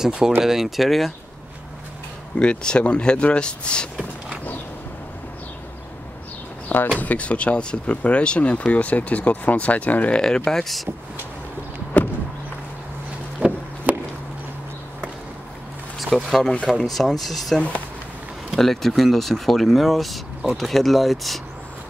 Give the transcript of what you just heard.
In full leather interior with 7 headrests. ISOFIX for child seat preparation, and for your safety it's got front side and rear airbags. It's got Harman Kardon sound system, electric windows and folding mirrors, auto headlights.